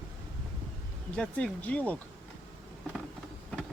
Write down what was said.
Для цих бджілок.